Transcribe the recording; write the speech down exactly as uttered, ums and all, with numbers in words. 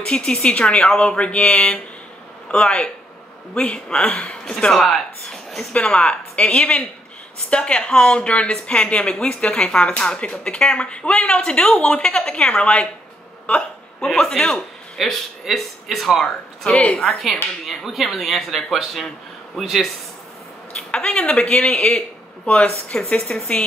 T T C journey all over again. Like, we, uh, it's, it's been a lot. It's been a lot. And even stuck at home during this pandemic, we still can't find the time to pick up the camera. We don't even know what to do when we pick up the camera. Like, what, what we supposed to do? It's, it's, it's hard. So I can't really, we can't really answer that question. We just, I think in the beginning it was consistency.